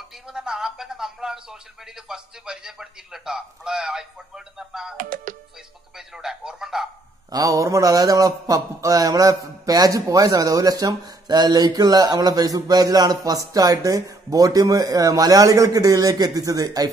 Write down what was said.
Team എന്ന് പറഞ്ഞ app തന്നെ നമ്മളാണ് സോഷ്യൽ മീഡിയയിൽ ഫസ്റ്റ് പരിചയപ്പെടുത്തിയിട്ടുള്ളത് കേട്ടോ. നമ്മളെ ഐഫോൺ വേൾഡ് എന്ന് പറഞ്ഞ ഫേസ്ബുക്ക് പേജിലൂടെ. ഓർമ്മണ്ടാ? ആ, ഓർമ്മയുണ്ട്. അതായത് നമ്മളെ പേജ് പോയ സമയത്ത് 1 ലക്ഷം ലൈക്കുള്ള നമ്മളെ ഫേസ്ബുക്ക് പേജിലാണ് ഫസ്റ്റ് ആയിട്ട് ബോട്ടിം മലയാളികൾക്കിടയിലേക്ക് എത്തിച്ചത്.